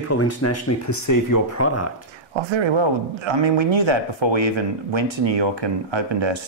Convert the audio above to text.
People internationally perceive your product? Oh, very well. I mean, we knew that before we even went to New York and opened our